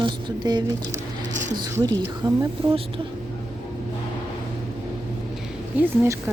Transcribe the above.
99 з горіхами просто. І знижка.